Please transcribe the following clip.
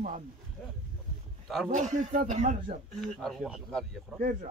تعرفوا كيتساطح مع الحجر. تعرفوا واحد القضية أخرى. كيرجع.